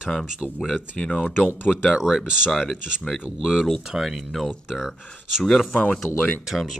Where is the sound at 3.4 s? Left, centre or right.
Centre.